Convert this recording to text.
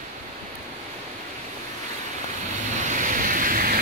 (no speech)